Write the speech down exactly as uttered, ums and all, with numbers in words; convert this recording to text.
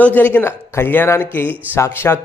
జరిగిన కళ్యాణానికి సాక్షాత్.